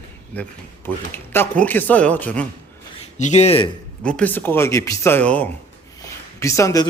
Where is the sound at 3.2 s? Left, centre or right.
Left.